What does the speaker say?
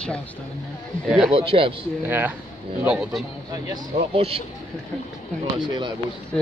Chavs down there. You get what, chavs? Yeah. A lot of them. All right, boys. All right, see you later, boys.